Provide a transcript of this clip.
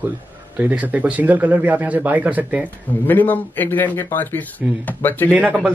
बिल्कुल, तो ये देख सकते हैं कोई सिंगल कलर भी आप यहाँ से बाय कर सकते हैं। मिनिमम एक डिजाइन के 5 पीस बच्चे लेना।